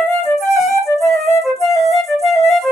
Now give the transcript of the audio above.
(no speech)